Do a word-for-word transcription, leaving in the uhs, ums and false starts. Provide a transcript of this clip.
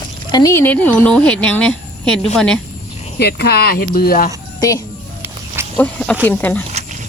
อันนี้นี่หนูหนูเห็ดหยังเนี่ย เห็ดอยู่ป่ะเนี่ย เห็ดค่ะ เห็ดเบื่อ ติโอ้ยเอาทิมเสร็จละ